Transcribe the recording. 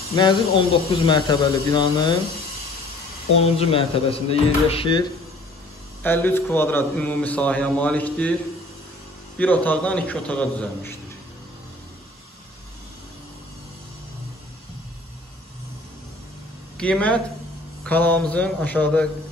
Mənzil 19 mərtəbəli binanın 10-cu mərtəbəsində yerləşir. 53 kvadrat ümumi sahəyə malikdir. Bir otaqdan iki otağa düzəlmişdir. Qiymət kanalımızın aşağıda.